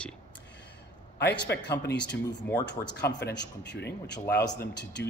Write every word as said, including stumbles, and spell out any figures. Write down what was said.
I expect companies to move more towards confidential computing, which allows them to do